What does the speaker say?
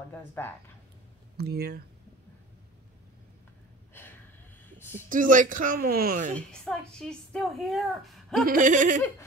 Goes back. Yeah. She's like, come on. She's like, she's still here.